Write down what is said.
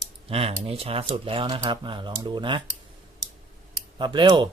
อันนี้ช้าสุดแล้วนะครับ ลองดูนะ ปรับเร็ว